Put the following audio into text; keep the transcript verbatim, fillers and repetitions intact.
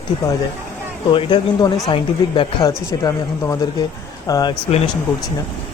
পাওয়া যায়। তো এটার কিন্তু অনেক সায়েন্টিফিক ব্যাখ্যা আছে, সেটা আমি এখন তোমাদেরকে এক্সপ্লেনেশন করছি না।